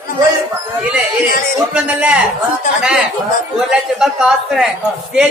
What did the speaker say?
போயிருப்பான். இல்ல இரு, கூட்டு வந்தல்ல அண்ணே, 1 லட்சம் ரூபாய் காசு தரேன்.